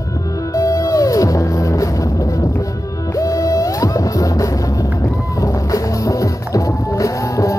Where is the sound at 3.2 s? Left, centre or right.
Left.